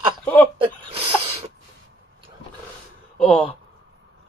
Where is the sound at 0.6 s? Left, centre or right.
Right.